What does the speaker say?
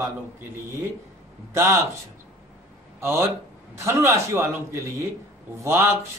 वालों के लिए दा अक्षर और धनु राशि वालों के लिए वा अक्षर।